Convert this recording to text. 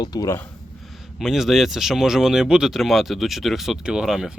Халтура. Мені здається, що може воно і буде тримати до 400 кг.